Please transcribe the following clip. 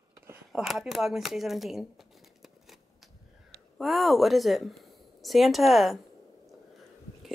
Oh, happy Vlogmas Day 17. Wow, what is it? Santa. Okay.